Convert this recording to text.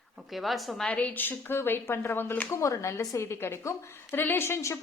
ஓகேவா? ஸோ மேரேஜுக்கு வெயிட் பண்றவங்களுக்கும் ஒரு நல்ல செய்தி கிடைக்கும். ரிலேஷன்ஷிப்.